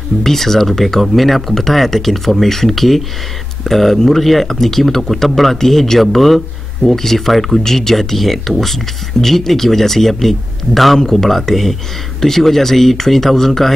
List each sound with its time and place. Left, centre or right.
0.2 s speech: centre
11.0 s speech: centre
11.2 s speech: centre